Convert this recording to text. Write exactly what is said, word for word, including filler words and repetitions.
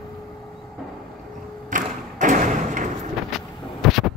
(no speech)